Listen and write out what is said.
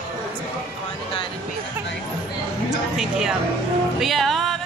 Wine and dine and me, that's nice. Pinky up. But yeah.